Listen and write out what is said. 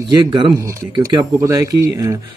ये गर्म होती है, क्योंकि आपको पता है कि